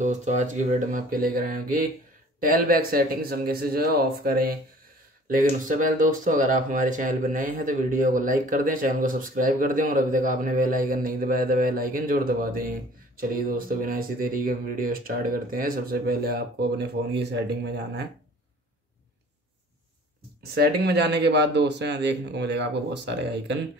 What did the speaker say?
दोस्तों आज की वीडियो में आपके लेकर आए हूँ कि tell back settings हम कैसे जो है ऑफ करें। लेकिन उससे पहले दोस्तों अगर आप हमारे चैनल पर नए हैं तो वीडियो को लाइक कर दें, चैनल को सब्सक्राइब कर दें और अभी तक आपने बेल आइकन नहीं दबाया तो बेल आइकन जरूर दबा दें। चलिए दोस्तों बिना इसी तरीके हम वीडियो स्टार्ट करते हैं। सबसे पहले आपको अपने फ़ोन की सेटिंग में जाना है। सेटिंग में जाने के बाद दोस्तों यहाँ देखने को मिलेगा आपको बहुत सारे आइकन।